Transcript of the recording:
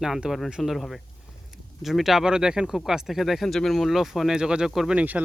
আনতে পারবেন সুন্দরভাবে। জমিটা আবারও দেখেন, খুব কাছ থেকে দেখেন। জমির মূল্য ফোনে যোগাযোগ করবেন ইনশাল্লাহ।